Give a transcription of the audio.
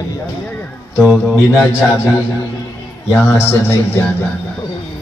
तो बिना चाबी यहाँ से नहीं जाना।